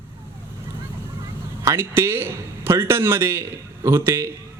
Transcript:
आणि ते फलटणमध्ये होते.